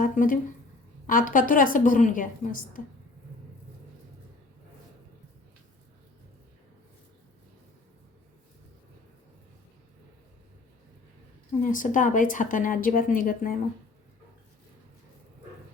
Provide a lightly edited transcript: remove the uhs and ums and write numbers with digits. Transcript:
आतमध्ये आतपातूर असं भरून घ्या मस्त. आणि असं दाबायचं हाताने, अजिबात निघत नाही मग.